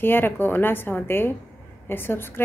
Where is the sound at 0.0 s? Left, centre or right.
Left.